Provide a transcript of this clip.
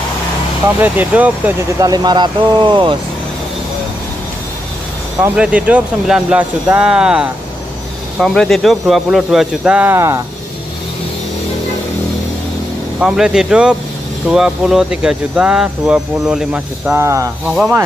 Komplit hidup 7.500.000. Komplit hidup 19 juta. Komplit hidup 22 juta. Komplit hidup 23 juta, 25 juta. Monggo, Mas.